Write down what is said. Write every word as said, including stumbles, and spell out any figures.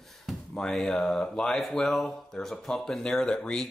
My uh, live well, there's a pump in there that